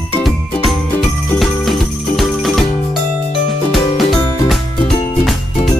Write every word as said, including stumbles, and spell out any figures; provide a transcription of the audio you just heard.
(no speech)